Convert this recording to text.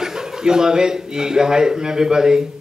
You love it. You hide it from everybody.